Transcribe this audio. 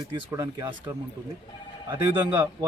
తీసుకోవడానికి ఆస్కారం ఉంటుంది. అదేవిధంగా.